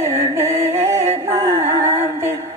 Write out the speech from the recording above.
Mepmande.